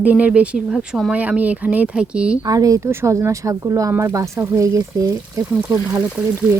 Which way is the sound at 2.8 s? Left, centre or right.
Right.